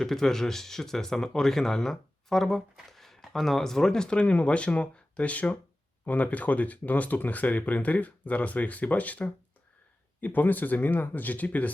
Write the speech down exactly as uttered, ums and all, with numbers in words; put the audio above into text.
Підтверджує, що це саме оригінальна фарба. А на зворотній стороні ми бачимо те, що вона підходить до наступних серій принтерів. Зараз ви їх всі бачите. І повністю заміна з G T п'ятдесят.